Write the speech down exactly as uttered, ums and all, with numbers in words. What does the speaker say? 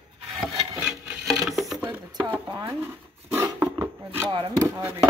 Slid the top on, or the bottom, however you